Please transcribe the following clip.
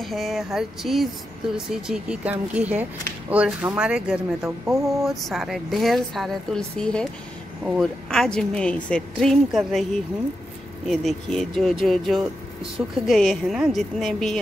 है, हर चीज़ तुलसी जी की काम की है। और हमारे घर में तो बहुत सारे ढेर सारे तुलसी है और आज मैं इसे ट्रिम कर रही हूँ। ये देखिए जो जो जो सूख गए हैं ना, जितने भी।